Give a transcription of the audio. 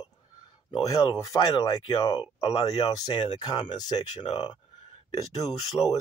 No hell of a fighter like y'all, a lot of y'all saying in the comment section. This dude slow as